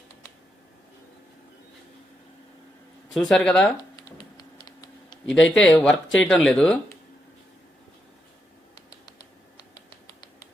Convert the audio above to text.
చూశారు కదా, ఇదైతే వర్క్ చేయటం లేదు.